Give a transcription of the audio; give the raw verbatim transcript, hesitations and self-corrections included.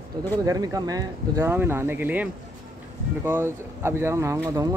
तो देखो गर्मी कम है तो जा रहा हूँ नहाने के लिए, because अभी जा रहा हूँ नहाऊँगा धोऊँगा।